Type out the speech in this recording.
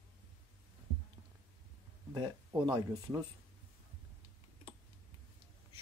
Ve onaylıyorsunuz.